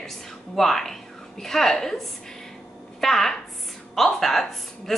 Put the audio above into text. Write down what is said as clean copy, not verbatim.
Why? Because fats, all fats, this